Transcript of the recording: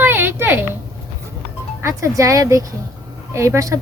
এইটাই। আচ্ছা যায়া দেখি এই বাসা।